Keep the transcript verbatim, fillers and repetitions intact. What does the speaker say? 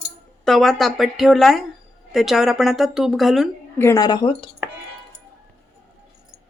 तवा तापत ठेवला आहे, त्याच्यावर आपण आता तूप घालून घेणार आहोत.